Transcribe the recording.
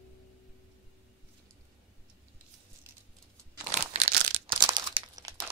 (no speech)